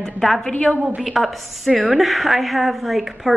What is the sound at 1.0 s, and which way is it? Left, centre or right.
A woman's voice, centre.